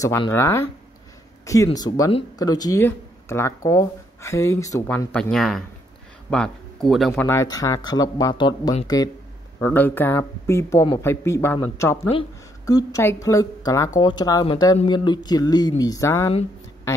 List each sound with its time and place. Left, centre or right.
0.0 s a woman's voice: centre